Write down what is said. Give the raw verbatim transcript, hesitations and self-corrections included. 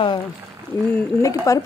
இன்றைக்கி பருப்பு.